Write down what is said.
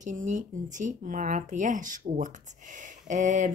انت ما عطياهش وقت.